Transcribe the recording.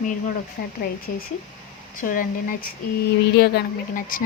మీరు కూడా ఒకసారి ట్రై చేసి చూడండి. ఈ వీడియో కనుక మీకు నచ్చిన.